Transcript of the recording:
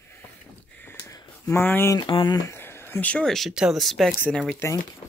Mine, I'm sure it should tell the specs and everything.